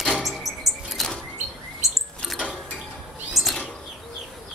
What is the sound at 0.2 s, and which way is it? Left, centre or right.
Bird flight, centre.